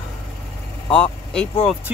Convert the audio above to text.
April of